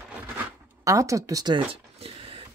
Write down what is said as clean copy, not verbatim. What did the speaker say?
Artat bestellt.